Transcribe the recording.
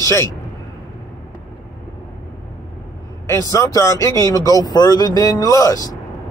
Shape. And sometimes it can even go further than lust.